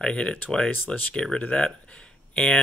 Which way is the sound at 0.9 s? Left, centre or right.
Left.